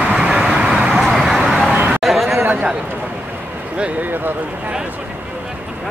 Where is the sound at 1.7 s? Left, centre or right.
Right.